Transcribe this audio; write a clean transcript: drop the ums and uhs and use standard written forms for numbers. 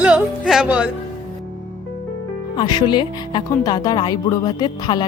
হ্যাঁ বল। আসলে এখন দাদার আইবুড়ো ভাতের থালা।